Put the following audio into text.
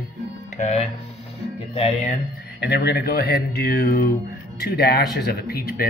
Okay, get that in. And then we're gonna go ahead and do 2 dashes of the peach bitters.